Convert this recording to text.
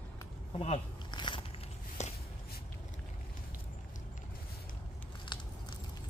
Komm ran.